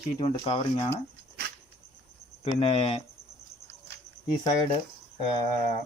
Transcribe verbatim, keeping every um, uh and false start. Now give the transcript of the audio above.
Sheet കൊണ്ട് covering ആണ്. പിന്നെ ഈ സൈഡ്.